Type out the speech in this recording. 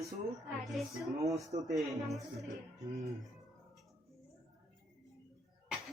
নমস্তুতে।